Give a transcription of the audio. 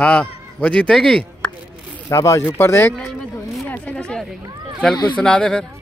हाँ वो जीतेगी, शाबाश, ऊपर देख। नहीं, मैं धोनी ऐसे कैसे हारेगी? चल कुछ सुना दे फिर।